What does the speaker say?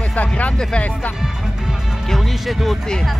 Questa grande festa che unisce tutti.